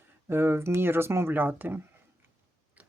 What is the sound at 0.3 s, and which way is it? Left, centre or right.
Speech, right.